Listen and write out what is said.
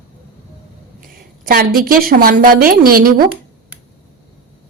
চারদিকে সমানভাবে নিয়ে নিব।